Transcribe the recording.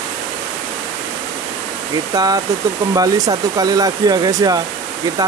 Kita tutup kembali satu kali lagi ya guys ya. Kita